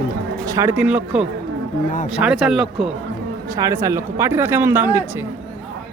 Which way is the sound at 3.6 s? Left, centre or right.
Centre.